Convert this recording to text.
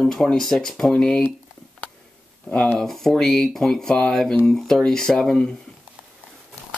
26.8, 48.5, and 37.